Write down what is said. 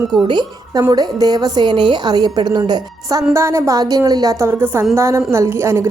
കൂടി നമ്മുടെ ദേവസേനയെ അറിയപ്പെടുന്നുണ്ട്. സന്താന ഭാഗ്യങ്ങളില്ലാത്തവർക്ക് സന്താനം നൽകി.